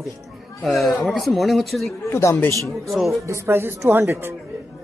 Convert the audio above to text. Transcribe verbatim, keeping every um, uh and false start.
আমার কাছে মনে হচ্ছে যে একটু দাম বেশি। So this price is two hundred.